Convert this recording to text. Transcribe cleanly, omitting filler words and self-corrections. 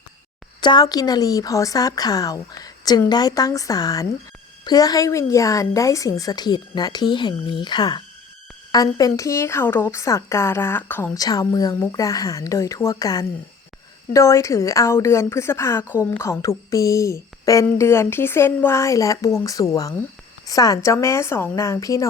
เจ้ากินรีพอทราบข่าวจึงได้ตั้งศาลเพื่อให้วิญญาณได้สิงสถิตณที่แห่งนี้ค่ะ อันเป็นที่เคารพสักการะของชาวเมืองมุกดาหารโดยทั่วกัน โดยถือเอาเดือนพฤษภาคมของทุกปี เป็นเดือนที่เซ่นไหว้และบวงสรวงศาลเจ้าแม่สองนางพี่น้อง